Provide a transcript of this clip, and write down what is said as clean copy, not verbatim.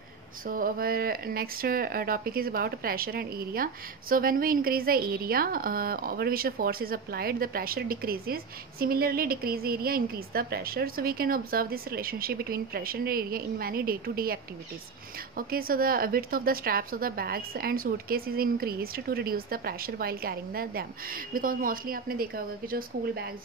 So our next topic is about pressure and area. So when we increase the area over which the force is applied, the pressure decreases. Similarly, decrease area increase the pressure. So we can observe this relationship between pressure and area in many day-to-day activities. Okay, so the width of the straps of the bags and suitcase is increased to reduce the pressure while carrying them. Because mostly आपने देखा होगा कि जो school bags